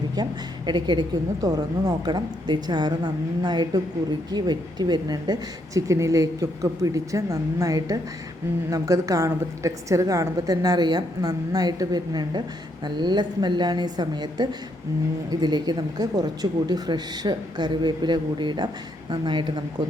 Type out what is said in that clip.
ഇടയ്ക്കിടയ്ക്കൊന്ന് തുറന്ന് നോക്കണം. ഇത് ചാറ് നന്നായിട്ട് കുറുകി വറ്റി വരുന്നുണ്ട്. ചിക്കനിലേക്കൊക്കെ പിടിച്ച് നന്നായിട്ട് നമുക്കത് കാണുമ്പോൾ, ടെക്സ്ചർ കാണുമ്പോൾ തന്നെ അറിയാം നന്നായിട്ട് വരുന്നുണ്ട്. നല്ല സ്മെല്ലാണ് ഈ സമയത്ത്. ഇതിലേക്ക് നമുക്ക് കുറച്ചുകൂടി ഫ്രഷ് കറിവേപ്പില കൂടി ഇടാം. നന്നായിട്ട് നമുക്കൊന്ന്.